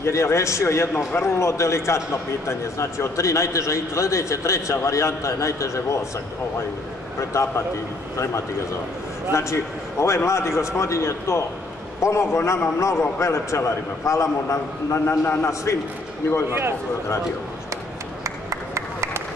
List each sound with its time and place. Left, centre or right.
0.0 s a man's voice: left
7.2 s a man's voice: left
9.3 s a man's voice: left
15.0 s a man's voice: left
16.4 s speech: right
18.2 s a sound: right